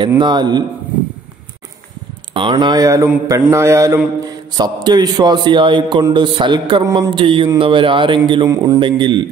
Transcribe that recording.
എന്നാൽ ആണായാലും പെണ്ണായാലും സത്യവിശ്വാസിയായിക്കൊണ്ട് സൽക്കർമ്മം ചെയ്യുന്നവരാരെങ്കിലും ഉണ്ടെങ്കിൽ.